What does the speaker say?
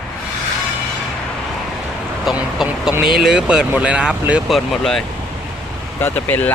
ตรงนี้รื้อเปิดหมดเลยนะครับรื้อเปิดหมดเลย ก็จะเป็น